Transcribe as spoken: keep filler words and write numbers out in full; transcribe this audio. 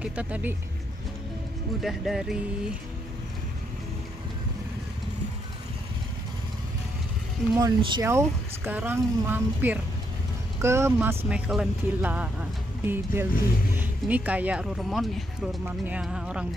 Kita tadi udah dari Monschau, sekarang mampir ke Maasmechelen Villa di Belgia. Ini kayak Roermond ya, Roermondnya orang.